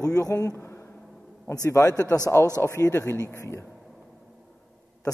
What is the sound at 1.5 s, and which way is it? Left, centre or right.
Speech, left.